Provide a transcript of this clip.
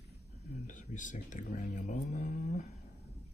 And just resect the granuloma.